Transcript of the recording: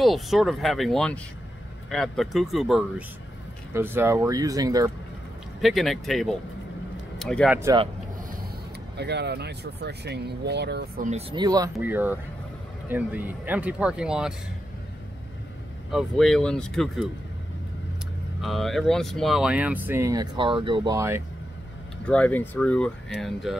Still sort of having lunch at the Cuckoo Burgers because we're using their picnic table. I got a nice refreshing water for Miss Mila. We are in the empty parking lot of Wayland's Cuckoo. Every once in a while I am seeing a car go by, driving through, and